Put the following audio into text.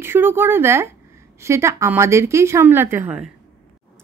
শুরু করে দেয়, সেটা আমাদেরকেই সামলাতে হয়।